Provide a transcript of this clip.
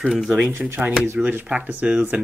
Of ancient Chinese religious practices and